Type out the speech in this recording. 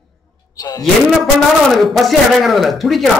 என்ன பண்ணாலும் அவனுக்கு பசி அடங்குறதுல துடிக்கிறான்.